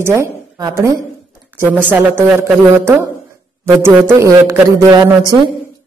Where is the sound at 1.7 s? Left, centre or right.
Right.